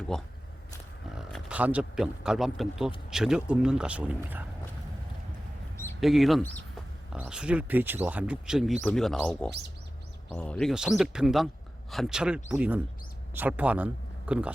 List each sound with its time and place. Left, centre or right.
0.1 s speech: centre
6.0 s speech: centre